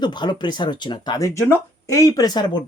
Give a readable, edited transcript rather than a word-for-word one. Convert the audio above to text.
ভালো প্রেসার হচ্ছে না, তাদের জন্য এই প্রেসার বোর্ড।